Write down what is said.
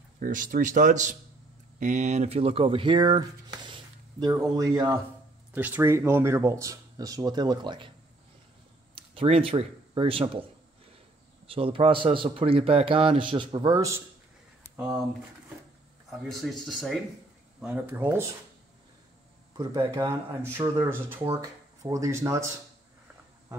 Here's three studs, and if you look over here, they're only there's 3 millimeter bolts. This is what they look like. 3 and 3, very simple. So the process of putting it back on is just reversed. Obviously it's the same. Line up your holes, put it back on. I'm sure there's a torque for these nuts.